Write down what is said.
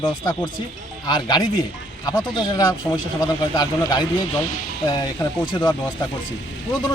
ব্যবস্থা করছি। আর গাড়ি দিয়ে আপাতত যেটা সমস্যার সমাধান করে তার জন্য গাড়ি দিয়ে জল এখানে পৌঁছে দেওয়ার ব্যবস্থা করছি। কোনো ধরনের।